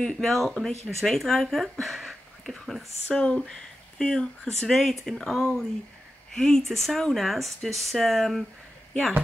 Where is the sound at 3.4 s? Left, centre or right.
Centre.